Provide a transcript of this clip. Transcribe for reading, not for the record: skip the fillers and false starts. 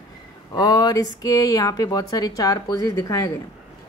और इसके यहाँ पे बहुत सारे चार पोजेज दिखाए गए हैं।